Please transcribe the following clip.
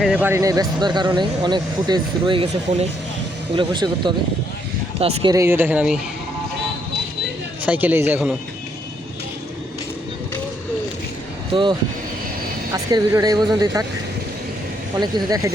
পারি নাই ব্যস্ততার কারণে, অনেক ফুটেজ রয়ে গেছে ফোনে, ওগুলো পরিষ্কার করতে হবে। তো আজকের এই যে দেখেন আমি সাইকেলে এই যে এখনও। তো আজকের ভিডিওটা এই পর্যন্তই থাক, অনেক কিছু দেখাই।